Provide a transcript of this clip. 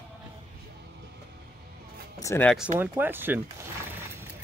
That's an excellent question.